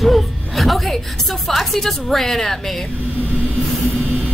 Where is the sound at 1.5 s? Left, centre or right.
Centre.